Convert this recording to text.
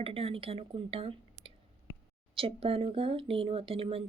ఆడటానికి అనుకుంటా. చెప్పానుగా, నేను అతని మంచి.